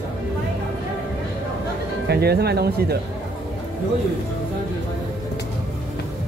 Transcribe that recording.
感觉是卖东西的。